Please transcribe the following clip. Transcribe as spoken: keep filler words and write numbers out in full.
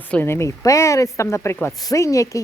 Рослини. Мій перець, там, наприклад, синій, який.